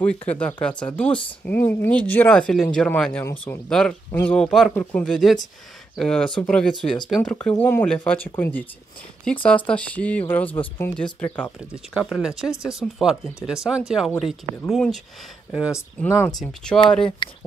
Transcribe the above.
Că dacă ați adus, nici girafele în Germania nu sunt, dar în zooparcuri, cum vedeți, supraviețuiesc, pentru că omul le face condiții. Fix asta și vreau să vă spun despre capre. Deci caprele acestea sunt foarte interesante, au urechile lungi, înalți în picioare.